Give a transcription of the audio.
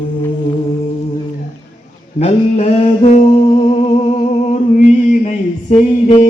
நல்லதோர் வீணை செய்தே.